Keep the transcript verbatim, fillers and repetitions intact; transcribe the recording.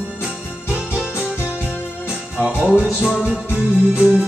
I always wanna be there.